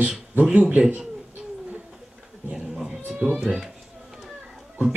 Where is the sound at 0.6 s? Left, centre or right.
Right.